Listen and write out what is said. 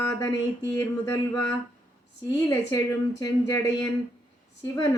தனை தீர் முதல்வா சீல செழும் செஞ்சடையன் சிவ.